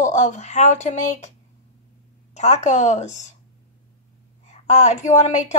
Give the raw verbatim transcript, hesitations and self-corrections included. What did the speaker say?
Of how to make tacos. Uh, if you want to make